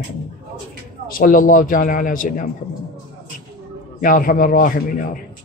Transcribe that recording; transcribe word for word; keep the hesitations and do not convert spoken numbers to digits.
Sallallahu teala ala seyyidina Muhammed. Ya Erhamer Rahimin ya Erhamer.